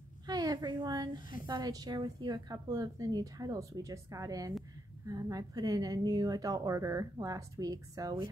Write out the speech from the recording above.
Hi everyone, I thought I'd share with you a couple of the new titles we just got in. I put in a new adult order last week, so we